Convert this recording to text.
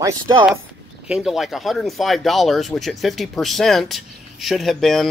My stuff came to like $105, which at 50% should have been